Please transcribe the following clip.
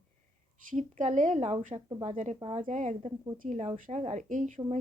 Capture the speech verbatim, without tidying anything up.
শীতকালে লাউ শাক তো বাজারে পাওয়া যায়, একদম কচি লাউ শাক। আর এই সময়।